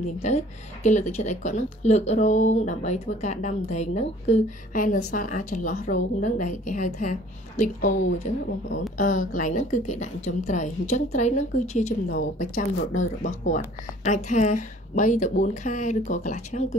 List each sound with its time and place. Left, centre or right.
0.8 s a woman's voice: left